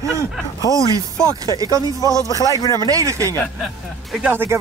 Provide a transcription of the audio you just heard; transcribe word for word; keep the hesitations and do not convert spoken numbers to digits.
Holy fuck, ik had niet verwacht dat we gelijk weer naar beneden gingen. Ik dacht, ik heb